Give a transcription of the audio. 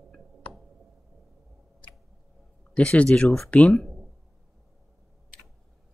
This is the roof beam.